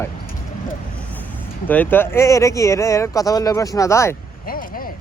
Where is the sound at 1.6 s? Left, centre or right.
Centre.